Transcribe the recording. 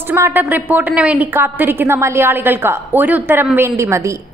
Postmortem റിപ്പോർട്ടിന് വേണ്ടി കാത്തിരിക്കുന്ന മലയാളികൾക്ക് ഒരു ഉത്തരം വേണ്ടി മതി.